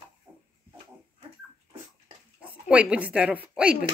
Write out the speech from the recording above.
Ой, будь здоров. Ой, будь.